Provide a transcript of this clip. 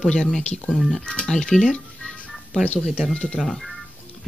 Apoyarme aquí con un alfiler para sujetar nuestro trabajo.